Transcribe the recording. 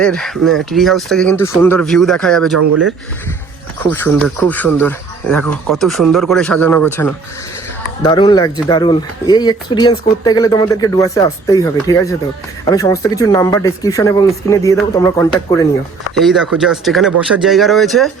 Tree house থেকে কিন্তু সুন্দর ভিউ দেখা যাবে জঙ্গলের। খুব সুন্দর, খুব সুন্দর। দেখো কত সুন্দর করে সাজানো গোছানো, দারুণ লাগছে, দারুণ। এই এক্সপিরিয়েন্স করতে গেলে তোমাদেরকে ডুয়ার্সে আসতেই হবে, ঠিক আছে? তো আমি সমস্ত কিছুর নাম্বার ডেসক্রিপশন এবং স্ক্রিনে দিয়ে দেবো, তোমরা কন্ট্যাক্ট করে নিও। এই দেখো জাস্ট এখানে বসার জায়গা রয়েছে।